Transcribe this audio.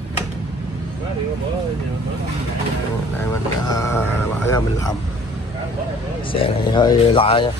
Đây mình mở ra mình làm. Xe này hơi lạ nha.